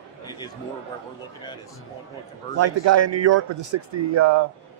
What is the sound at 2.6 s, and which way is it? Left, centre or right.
Speech, right.